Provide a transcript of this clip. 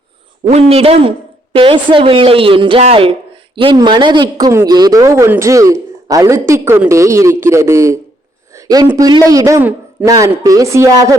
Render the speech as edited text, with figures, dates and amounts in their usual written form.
உன்னிடம் பேசவில்லை என்றால் என் மனதிற்கும் ஏதோ ஒன்று அழுத்திக் கொண்டே இருக்கிறது. என் பிள்ளையிடம் நான் பேசியாக.